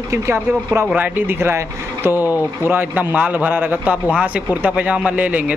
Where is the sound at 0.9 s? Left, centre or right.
Right.